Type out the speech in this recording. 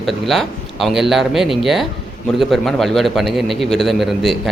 பார்த்தீங்களா? அவங்க எல்லாருமே நீங்கள் முருகப்பெருமான் வழிபாடு பண்ணுங்கள் இன்றைக்கி விரதம் இருந்து.